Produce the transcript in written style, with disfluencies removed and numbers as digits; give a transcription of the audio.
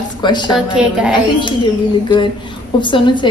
Question. Okay, guys. I think she did really good. Hope so nou te.